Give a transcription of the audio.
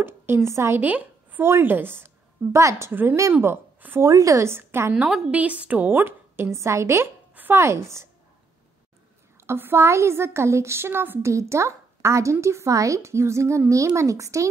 Inside a folders. But remember, folders cannot be stored inside a files. A file is a collection of data identified using a name and extension.